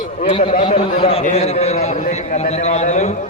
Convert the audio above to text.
ఈ యొక్క దాతలు కూడా పేరు పేరున ప్రత్యేకంగా ధన్యవాదాలు.